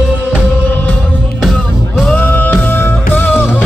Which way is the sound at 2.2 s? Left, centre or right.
Left.